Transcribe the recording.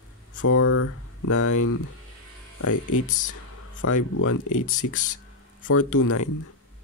4 9 ay 8 5 1 8 6 4 2 9.